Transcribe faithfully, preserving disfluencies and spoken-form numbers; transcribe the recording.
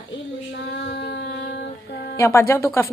Yang panjang tuh kafnya.